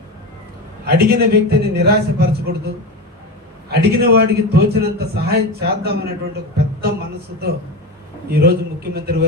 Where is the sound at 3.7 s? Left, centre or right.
Right.